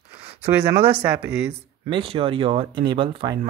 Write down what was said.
So guys, another step is make sure your enable Find